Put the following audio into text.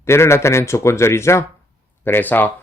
때를 나타낸 조건절이죠. 그래서